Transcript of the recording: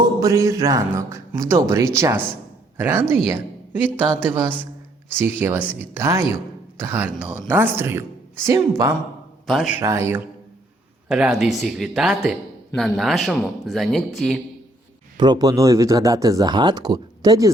Добрий ранок в добрий час. Радий я вітати вас. Всіх я вас вітаю та гарного настрою всім вам бажаю. Радий всіх вітати на нашому занятті. Пропоную відгадати загадку та